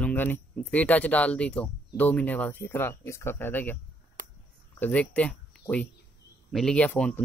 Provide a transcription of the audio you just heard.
नहीं, फिर टच डाल दी तो 2 महीने बाद फिर खराब, इसका फ़ायदा क्या। तो देखते हैं कोई मिल गया फ़ोन तो।